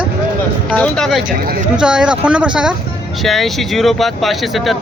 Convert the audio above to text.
देऊन टाकायची. तुमचा एकदा फोन नंबर सांगा. 8605577.